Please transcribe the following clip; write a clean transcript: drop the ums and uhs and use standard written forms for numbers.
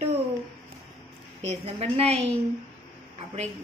2, page number 9. આપણે.